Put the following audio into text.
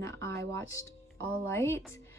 I watched All Light.